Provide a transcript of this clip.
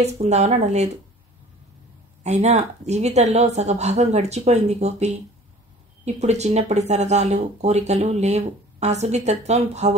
చేసుకుందామని అనలేదు. అయినా జీవితంలో సగభాగం గడిచిపోయింది గోపి. ఇప్పుడు చిన్నప్పటి సరదాలు కోరికలు లేవు. ఆ సున్నితత్వం.